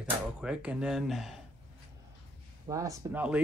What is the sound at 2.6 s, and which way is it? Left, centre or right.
Speech, centre.